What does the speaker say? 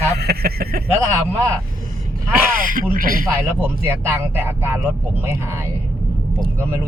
ครับ แล้วถามว่า ถ้าคุณสงสัยแล้วผมเสียตังค์แต่อาการรถผมไม่หาย ผมก็ไม่รู้